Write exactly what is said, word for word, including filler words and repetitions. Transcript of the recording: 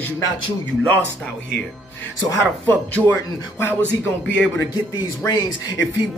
You not you, you lost out here. So how the fuck Jordan, why was he gonna be able to get these rings if he